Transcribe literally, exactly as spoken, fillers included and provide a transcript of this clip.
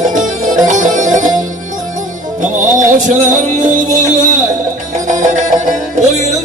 Tomoshalar mo'l bo'lg'ay. O'yin.